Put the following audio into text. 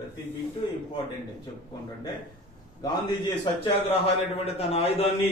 ప్రతి bit important చెప్పుకుంటుంటే Gandhiji సత్యాగ్రహ అనేటువంటి తన ఆయుధాన్ని.